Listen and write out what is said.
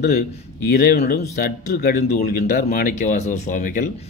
என்று இறைவனிடம் சற்று கடிந்து கொள்கின்றார் மாணிக்கவாசக சுவாமிகள்.